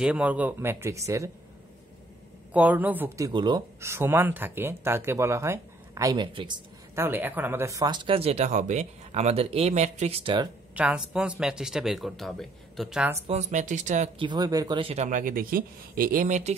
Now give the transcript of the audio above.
যে বর্গ ম্যাট্রিক্সের কর্ণভুক্তিগুলো সমান থাকে তাকে বলা হয় I matrix. তাহলে এখন আমাদের ফার্স্ট কাজ যেটা হবে, আমাদের এ ম্যাট্রিক্সটার ট্রান্সপোজ ম্যাট্রিক্সটা বের করতে হবে। তো ট্রান্সপোজ ম্যাট্রিক্সটা কিভাবে বের করে সেটা আমরা আগে দেখি। এই এ ম্যাট্রিক্স।